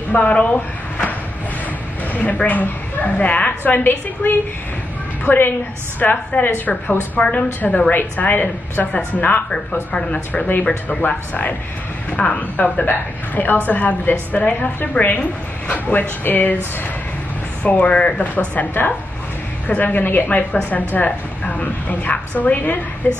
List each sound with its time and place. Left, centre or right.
0.2 s a woman's voice: left
2.4 s a woman's voice: left
14.8 s a woman's voice: left
17.6 s a woman's voice: left